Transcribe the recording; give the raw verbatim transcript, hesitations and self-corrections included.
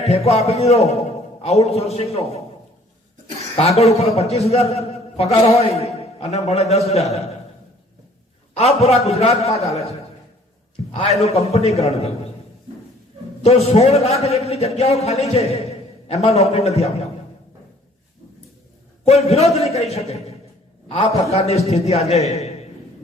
ઠેકો આપી દીધો આઉટસોર્સિંગનો. કાગળ ઉપર પચીસ હજાર પગાર હોય અને મળે દસ હજાર. આ પૂરા ગુજરાતમાં ચાલે છે. આ એનું કંપનીકરણ થયું. તો સોળ લાખ જેટલી જગ્યાઓ ખાલી છે, એમાં નોકરી નથી આવતી. કોઈ વિરોધ નહીં કરી શકે. આ પ્રકારની સ્થિતિ આજે.